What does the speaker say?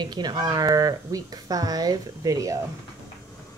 Making our week 5 video.